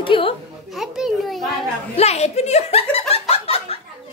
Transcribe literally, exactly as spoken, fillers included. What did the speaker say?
के हो? Happy New Year. ल, happy new.